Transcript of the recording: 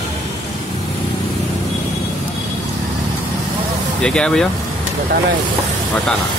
ये क्या है भैया? वटाना है। वटाना।